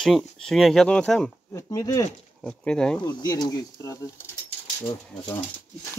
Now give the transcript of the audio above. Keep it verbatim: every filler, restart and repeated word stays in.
Suyak o'tami? O'tmaydi. O'tmaydi. Derin go'yib turadi. Yo'q, masalan.